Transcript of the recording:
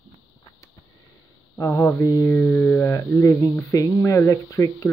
Här har vi ju Living Thing med Electric.